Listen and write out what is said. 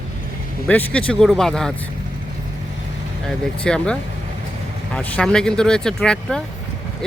বেশ কিছু গরু বাঁধা আছে, দেখছি আমরা। আর সামনে কিন্তু রয়েছে ট্রাকটা।